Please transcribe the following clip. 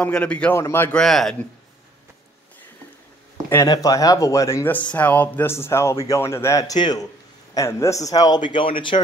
I'm going to be going to my grad. And if I have a wedding, this is how I'll be going to that too. And this is how I'll be going to church.